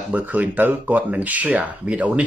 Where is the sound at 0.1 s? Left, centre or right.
Right.